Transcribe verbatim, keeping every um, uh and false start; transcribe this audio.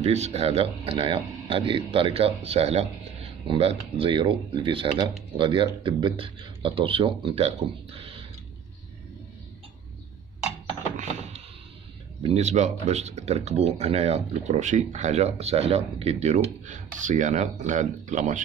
Vis هذا هنايا، هذه طريقه سهلة. ومن بعد تزيروا ال vis هذا وغادي تثبت la tension نتاعكم. بالنسبة باش تركبوا هنايا الكروشي حاجة سهلة، كي ديروا الصيانة لهاد la machine.